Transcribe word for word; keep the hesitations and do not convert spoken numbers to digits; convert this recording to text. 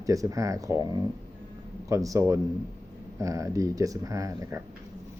เจ็ดสิบห้า ของ คอนโซล ดี เจ็ดสิบห้า นะครับ